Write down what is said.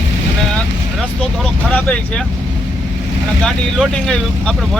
અને રસ્તો થોડો ખરાબ છે અને ગાડી લોડિંગ આપણે.